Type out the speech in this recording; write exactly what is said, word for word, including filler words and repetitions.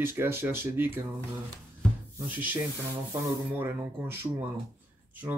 Disk S S D che non, non si sentono, non fanno rumore, non consumano. Sono